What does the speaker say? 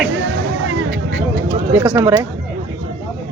एकच नंबर आहे.